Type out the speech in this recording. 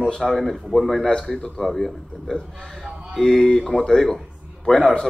No sabe, en el fútbol no hay nada escrito todavía, ¿me entendés? Y como te digo, pueden haber